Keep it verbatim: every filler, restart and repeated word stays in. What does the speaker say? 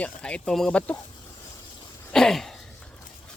Hait pa mga bato.